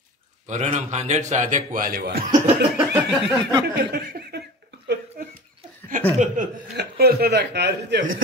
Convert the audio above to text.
پرونم خانجر صادق والے وان۔